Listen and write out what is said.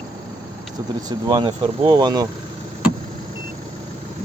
132 не фарбовано.